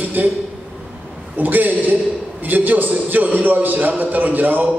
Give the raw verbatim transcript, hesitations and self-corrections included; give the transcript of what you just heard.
Ufite ubwenge, ibyo byose byonyine wabishyira hamwe atarongeraho.